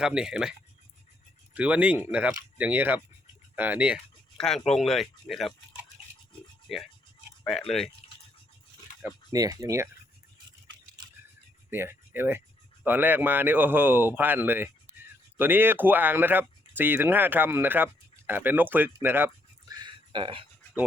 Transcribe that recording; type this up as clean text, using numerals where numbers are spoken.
ครับนี่เห็นไหม ถือว่านิ่งนะครับ อย่างนี้ครับ นี่ข้างกรงเลยนะครับ เนี่ย แปะเลย ครับเนี่ยอย่างเงี้ย เนี่ยเห็นไหมตอนแรกมานี่โอ้โหพลาดเลย ตัวนี้ครูอ่างนะครับ4 ถึง 5 คำนะครับเป็นนกฝึกนะครับ